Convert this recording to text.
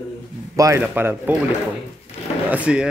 Baila para el público. Así es.